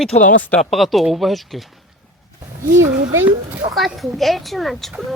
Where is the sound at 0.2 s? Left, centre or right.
Left.